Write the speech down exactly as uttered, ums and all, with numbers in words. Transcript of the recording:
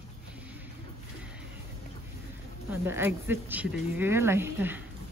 And the exit chili like that.